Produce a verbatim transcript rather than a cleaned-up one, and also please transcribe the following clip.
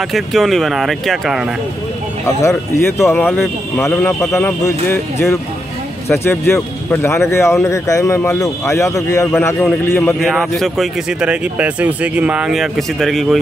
आखिर क्यों नहीं बना रहे, क्या कारण है? अब सर ये तो हमारे मालूम ना पता ना, जे जे सचिव जे प्रधान के या उनके कहे में मान लो आ जाओ तो कि यार बना के उनके लिए मत देना। आपसे कोई किसी तरह की पैसे उसे की मांग या किसी तरह की कोई?